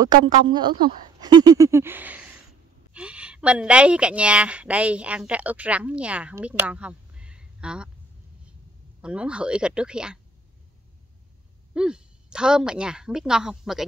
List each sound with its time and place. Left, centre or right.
0.0 s a woman's voice: centre
9.0 s a woman's voice: centre
11.7 s a woman's voice: centre